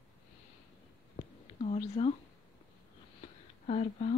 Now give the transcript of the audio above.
غرزة، 4.